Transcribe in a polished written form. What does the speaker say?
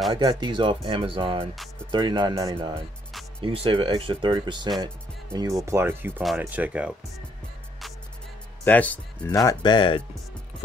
I got these off Amazon for $39.99. You can save an extra 30% when you apply the coupon at checkout. That's not bad.